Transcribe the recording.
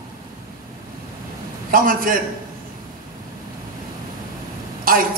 Someone said, I